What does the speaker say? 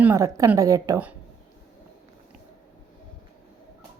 മറക്കണ്ട കേട്ടോ.